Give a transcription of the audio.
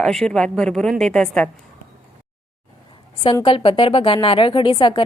आशीर्वाद भरभरून देत असतात. संकल्प तर बघा, नारळ, खडी साखर.